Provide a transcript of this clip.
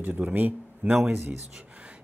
De dormir não existe.